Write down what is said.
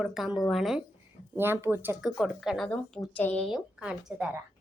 കൊടുക്കാൻ പോവാണ്. ഞാൻ പൂച്ചക്ക് കൊടുക്കണതും പൂച്ചയെയും കാണിച്ചു തരാം.